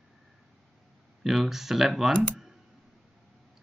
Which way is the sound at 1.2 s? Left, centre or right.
Centre.